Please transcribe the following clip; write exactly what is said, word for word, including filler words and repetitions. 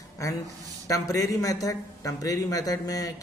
And temporary method, temporary method में।